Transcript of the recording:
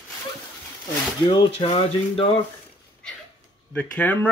A dual charging dock, the camera.